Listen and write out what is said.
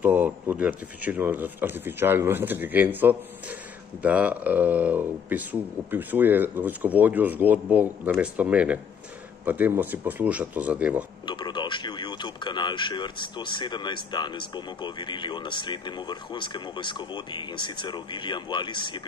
To tudi artificialno inteligenco, da opisuje vojskovodjo zgodbo namesto mene. Pa dajmo si poslušati to zadevo. Dobrodošli v YouTube kanal Shirt 117. Danes bomo govorili o naslednjemu vrhunskemu vojskovodji, in sicer o William Wallace je bil.